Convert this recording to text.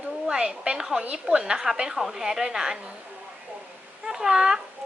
ด้วยเป็นของญี่ปุ่นนะคะ เป็นของแท้ด้วยนะอันนี้ น่ารัก